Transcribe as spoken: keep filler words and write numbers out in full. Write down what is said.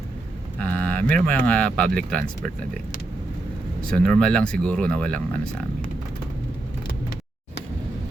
Uh, meron mga public transport na din. So normal lang siguro na walang ano sa amin.